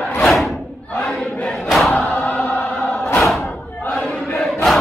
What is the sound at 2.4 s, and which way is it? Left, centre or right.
Opera, left.